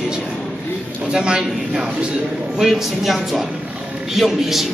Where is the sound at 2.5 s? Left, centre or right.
Centre.